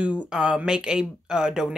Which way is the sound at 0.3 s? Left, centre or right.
Centre.